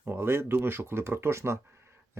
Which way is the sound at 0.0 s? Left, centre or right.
Right.